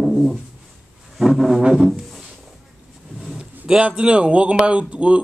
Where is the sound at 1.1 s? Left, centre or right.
Centre.